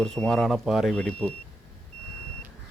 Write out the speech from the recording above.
ஒரு சுமாரான பாறை வெடிப்பு.